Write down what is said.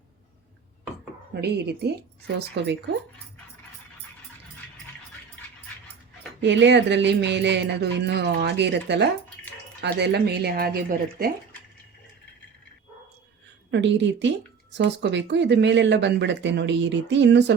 ನೋಡಿ, ಈ ರೀತಿ ಸೋಸ್ಕೋಬೇಕು. ಎಲೆ ಅದರಲ್ಲಿ ಮೇಲೆ ಏನಾದರೂ ಇನ್ನೂ ಹಾಗೆ ಇರುತ್ತಲ್ಲ, ಅದೆಲ್ಲ ಮೇಲೆ ಹಾಗೆ ಬರುತ್ತೆ. ನೋಡಿ, ಈ ರೀತಿ ಸೋಸ್ಕೋಬೇಕು. ಇದು ಮೇಲೆಲ್ಲ ಬಂದ್ಬಿಡುತ್ತೆ ನೋಡಿ ಈ ರೀತಿ. ಇನ್ನೂ ಸ್ವಲ್ಪ.